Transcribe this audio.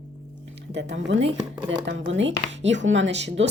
Де там вони? Де там вони? Їх у мене ще досить.